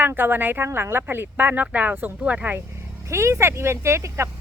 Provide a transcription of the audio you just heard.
ตั้งกาวไนทั้งหลังรับผลิตบ้านนอกดาวส่งทั่วไทย ที่เซตอีเวนต์เจติดกับ